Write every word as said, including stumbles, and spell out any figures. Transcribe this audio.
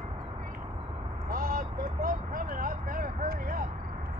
Uh, they're both coming. I better hurry up.